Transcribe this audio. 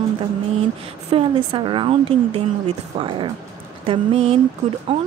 The men, fairly surrounding them with fire. The men could only